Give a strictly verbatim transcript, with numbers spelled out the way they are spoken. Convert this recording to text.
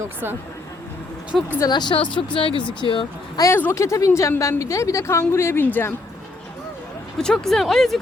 Yoksa. Çok güzel, aşağısı çok güzel gözüküyor. Ayaz, rokete bineceğim ben bir de. Bir de kanguruya bineceğim. Bu çok güzel. Ayaz.